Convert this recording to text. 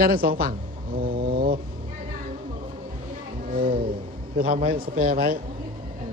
ได้ทั้งสองฝั่ง โอ้ เออ คือทำไว้สแปร์ไว้